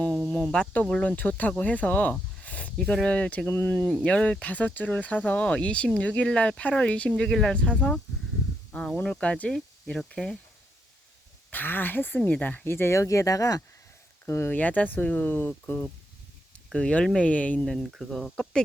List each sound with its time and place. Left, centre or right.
0.5 s speech: centre
2.4 s a sound: centre
2.7 s speech: centre
11.5 s speech: left
14.3 s speech: left
14.5 s speech: left
16.7 s speech: centre
18.1 s speech: centre